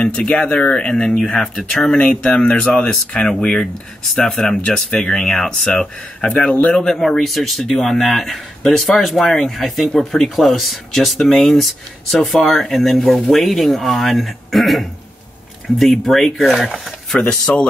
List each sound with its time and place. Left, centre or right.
0.0 s speech: centre
1.8 s speech: left
5.8 s speech: left
6.7 s speech: centre
7.0 s speech: centre
17.3 s speech: centre